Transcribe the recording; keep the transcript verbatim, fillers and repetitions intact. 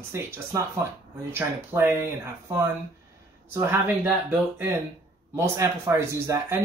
Stage. That's not fun when you're trying to play and have fun. So having that built in, most amplifiers use that.